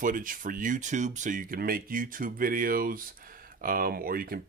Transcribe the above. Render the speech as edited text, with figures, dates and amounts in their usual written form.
Footage for YouTube, so you can make YouTube videos, or you can